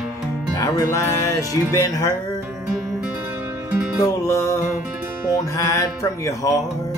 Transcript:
And I realize you've been hurt, though love won't hide from your heart.